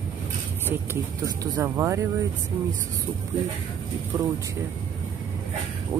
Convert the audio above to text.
Всякие, то, что заваривается, мисо-супы и прочее.